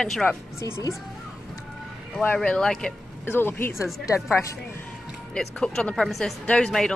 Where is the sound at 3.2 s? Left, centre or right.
Left.